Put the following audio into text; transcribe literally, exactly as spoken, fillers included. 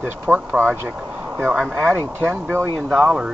This port project, you know, I'm adding ten billion dollars.